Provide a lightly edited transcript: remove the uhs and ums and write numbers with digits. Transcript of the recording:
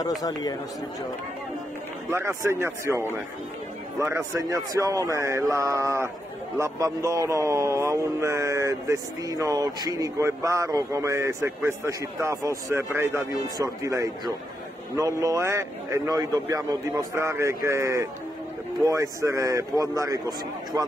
Rosalia ai nostri giorni? La rassegnazione, l'abbandono a un destino cinico e baro, come se questa città fosse preda di un sortilegio. Non lo è e noi dobbiamo dimostrare che può andare così.